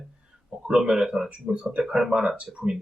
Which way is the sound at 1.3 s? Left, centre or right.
Right.